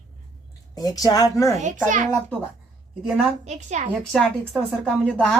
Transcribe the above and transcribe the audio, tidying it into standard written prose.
108 ना? एक का वेळ लागतो का? किती येणार? 108. 108. एक स्थळ सरका म्हणजे 10.